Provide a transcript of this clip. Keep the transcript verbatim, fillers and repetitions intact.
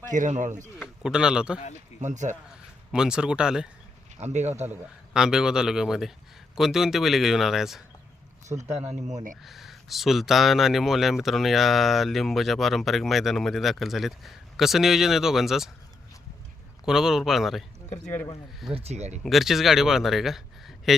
किरण वाळून. कुठून आला होता? मंचर. मनसर कुठं आले? आंबेगाव तालुका. आंबेगाव तालुक्यामध्ये. कोणते कोणते बैल घेऊन आला आज? सुलतान आणि मोने. सुलतान आणि मोल्या मित्रांनो या लिंबच्या पारंपरिक मैदानामध्ये दाखल झालेत. कसं नियोजन आहे दोघांचाच? कोणाबरोबर पाळणार आहे? घरची गाडी. घरचीच गाडी पाळणार आहे का? हे?